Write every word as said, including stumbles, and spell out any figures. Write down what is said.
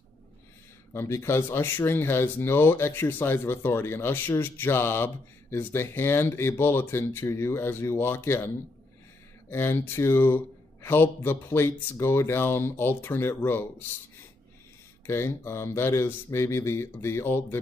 Um, because ushering has no exercise of authority. An usher's job is to hand a bulletin to you as you walk in and to help the plates go down alternate rows. Okay, um, that is maybe the, the, the